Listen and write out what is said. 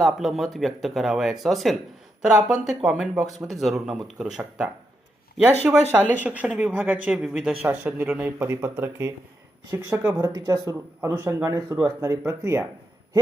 आपलं मत व्यक्त करावयाचं असेल तर आपण ते कॉमेंट बॉक्समध्ये जरूर नमूद करू शकता. याशिवाय शालेय शिक्षण विभागाचे विविध शासन निर्णय, परिपत्रके, शिक्षक भरतीच्या अनुषंगाने सुरू असणारी प्रक्रिया हे.